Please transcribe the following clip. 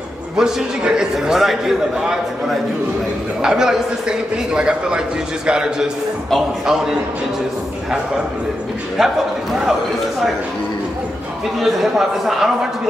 But shouldn't you get it's Like what I do, like what I do, like, you know. I feel like it's the same thing. Like I feel like you just gotta just own it and just have fun with it. Have fun with the crowd. It's just like 50 years of hip hop. It's not. I don't want it to be.